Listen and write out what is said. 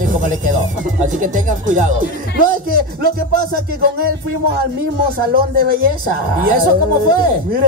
Cómo le quedó. Así que tengan cuidado. No, es que lo que pasa es que con él fuimos al mismo salón de belleza. ¿Y eso cómo fue? Mire.